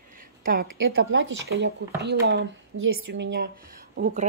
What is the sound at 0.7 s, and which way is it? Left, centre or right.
A woman's voice, right.